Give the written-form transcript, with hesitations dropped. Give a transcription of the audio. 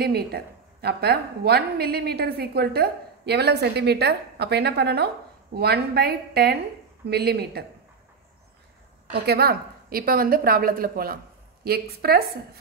Millimetre. அப்போ 1 millimetre is equal to எவ்வளோ centimetre? அப்போ என்ன பண்ணணும்? 1/10 மில்லிமீட்டர். ஓகேவா? இப்போ வந்து ப்ராப்ளத்தில் போகலாம். எக்ஸ்பிரஸ்.